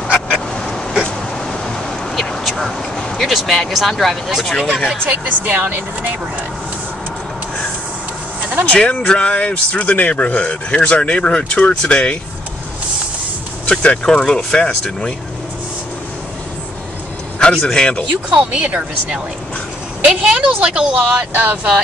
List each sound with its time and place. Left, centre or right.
0.5 s a sound: centre
3.0 s speech: centre
5.1 s a woman's voice: right
8.6 s speech: left
13.7 s speech: centre
17.4 s speech: centre
18.3 s a woman's voice: right
21.1 s speech: right